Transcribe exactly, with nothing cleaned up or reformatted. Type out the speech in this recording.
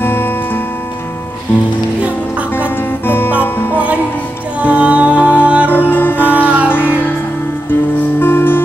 Yang akan tetap lancar mengalir.